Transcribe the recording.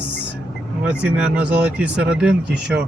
В оці, наверное, золоті серединки, що.